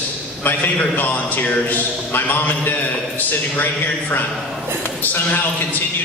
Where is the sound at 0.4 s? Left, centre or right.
Left.